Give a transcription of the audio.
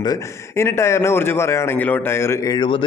ഇനി ടയറിനെ കുറിച്ച് പറയുകയാണെങ്കിലോ ടയർ 70